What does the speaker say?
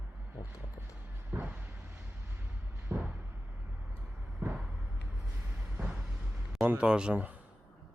Отак от. Вантажимо.